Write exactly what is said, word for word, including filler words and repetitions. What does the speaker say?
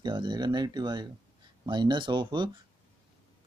क्या आ जाएगा? नेगेटिव आएगा, माइनस ऑफ।